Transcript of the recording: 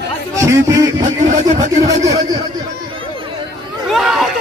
شيدي فقير بچ، فقير بچ.